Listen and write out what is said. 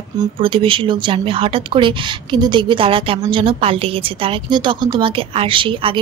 প্রতিবেশী লোক জানবে, হঠাৎ করে কিন্তু দেখবে তারা কেমন যেন পাল্টে গেছে। তারা কিন্তু তখন তোমাকে আর সেই আগের।